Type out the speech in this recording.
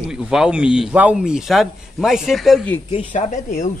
Valmir. Valmir, sabe? Mas sempre eu digo, quem sabe é Deus.